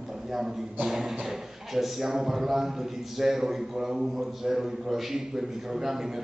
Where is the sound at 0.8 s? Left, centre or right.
Centre.